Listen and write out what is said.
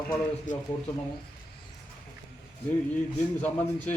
కాపాడవలసిందిగా కోరుతున్నాము. దీనికి సంబంధించి.